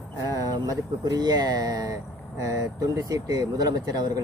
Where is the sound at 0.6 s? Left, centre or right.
Right.